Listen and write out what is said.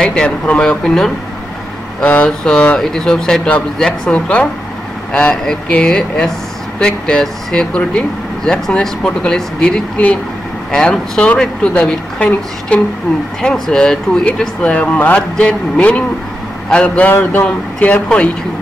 And for my opinion, so it is website of Jaxx Network, K aspect security. Jaxx protocol is directly answered to the Bitcoin system thanks to its merged mining algorithm. Therefore, it